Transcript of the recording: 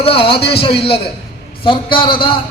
ಆದೇಶವಿಲ್ಲದೆ ಸರ್ಕಾರದ.